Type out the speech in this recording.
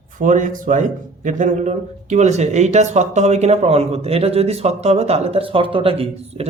4xy greater than equal, কী বলেছে? এইটা সত্য হবে কিনা প্রমাণ করতে। এটা যদি সত্য হবে, তাহলে তার শর্তটা কি? এটা।